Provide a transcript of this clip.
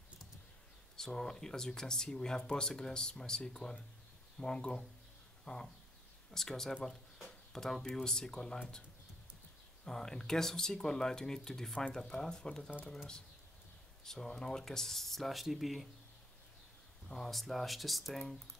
So as you can see, we have Postgres, MySQL, Mongo, SQL Server, but I will be use SQLite. In case of SQLite, you need to define the path for the database. So in our case, /db slash testing.